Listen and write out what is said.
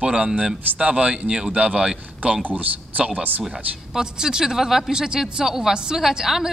Porannym Wstawaj, nie udawaj, konkurs Co u was słychać? Pod 3322 piszecie, co u was słychać, a my